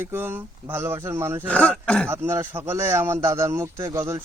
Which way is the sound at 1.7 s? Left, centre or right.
Centre.